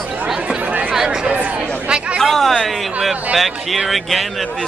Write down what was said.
Hi, we're back here again at this.